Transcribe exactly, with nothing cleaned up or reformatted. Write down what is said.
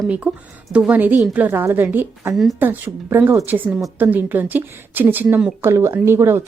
మీకు దువ్వ అనేది ఇంట్లో రాలదండి. అంత శుభ్రంగా వచ్చేసింది మొత్తం. దీంట్లోంచి చిన్న చిన్న ముక్కలు అన్నీ కూడా.